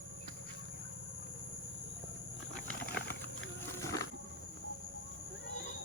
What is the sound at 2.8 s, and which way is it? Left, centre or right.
Horse, left.